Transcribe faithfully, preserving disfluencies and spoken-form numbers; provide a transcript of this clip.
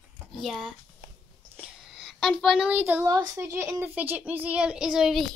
Yeah. And finally, the last fidget in the Fidget Museum is over